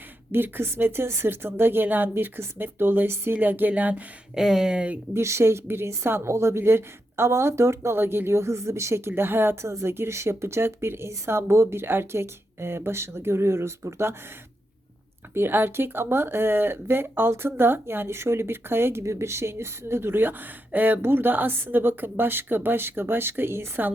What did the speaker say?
Bir kısmetin sırtında gelen, bir kısmet dolayısıyla gelen bir şey, bir insan olabilir. Ama dört nala geliyor, hızlı bir şekilde hayatınıza giriş yapacak bir insan bu, bir erkek, başını görüyoruz burada. Bir erkek ama ve altında, yani şöyle bir kaya gibi bir şeyin üstünde duruyor. Burada aslında bakın başka başka başka insanlar.